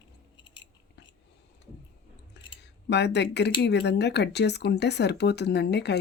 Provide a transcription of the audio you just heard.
బాగా దగ్గరికి ఈ విధంగా కట్ చేసుకుంటే సరిపోతుందండి.